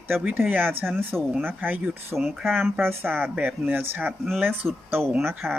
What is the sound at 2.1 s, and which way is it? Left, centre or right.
Speech, centre.